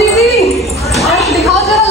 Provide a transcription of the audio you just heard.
दीदी दिखाओ जरा।